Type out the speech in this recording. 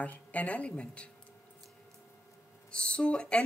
An element. So